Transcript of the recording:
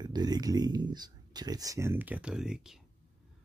De l'Église chrétienne catholique.